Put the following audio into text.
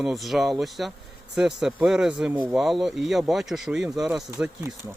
Воно зжалося, це все перезимувало, і я бачу, що їм зараз затісно.